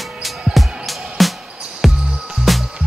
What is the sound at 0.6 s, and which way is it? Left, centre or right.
Music, centre.